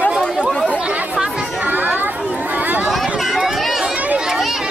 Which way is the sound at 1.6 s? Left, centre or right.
Right.